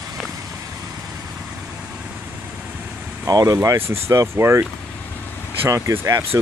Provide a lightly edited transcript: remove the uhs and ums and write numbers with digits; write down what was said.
All the lights and stuff work. Trunk is absolutely.